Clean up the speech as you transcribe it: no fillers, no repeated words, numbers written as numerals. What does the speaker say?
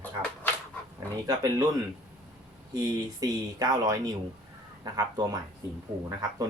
นะครับ อันนี้ก็เป็นรุ่น TC 900 New นะครับ ตัวใหม่สีชมพูนะครับตัว